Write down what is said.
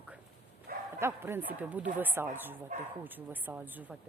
А так, в принципі, буду висаджувати, хочу висаджувати.